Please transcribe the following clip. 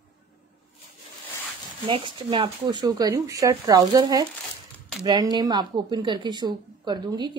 Next मैं आपको show कर रही हूँ, शर्ट ट्राउज़र है, ब्रांड नेम आपको ओपन करके शो कर दूंगी।